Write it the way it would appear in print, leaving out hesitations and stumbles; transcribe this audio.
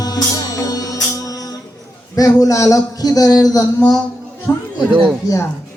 বেহুলা লক্ষ্মীধরের জন্ম সঙ্গে রাখিয়া।